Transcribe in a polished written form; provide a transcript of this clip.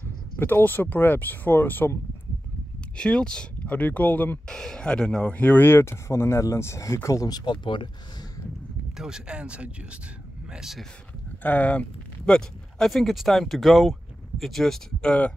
But also perhaps for some shields. How do you call them? I don't know. You're here from the Netherlands. We call them spatborden. Those ants are just massive. But I think it's time to go. It's just